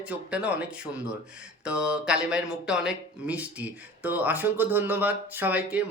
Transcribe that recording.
চোখটা না অনেক সুন্দর। তো কালী মায়ের মুখটা অনেক মিষ্টি। তো অসংখ্য ধন্যবাদ সবাইকে।